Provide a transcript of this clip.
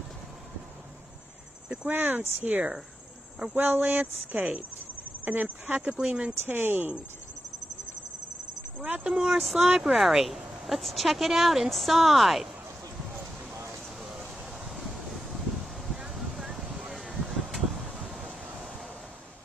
The grounds here are well landscaped and impeccably maintained. We're at the Morris Library. Let's check it out inside.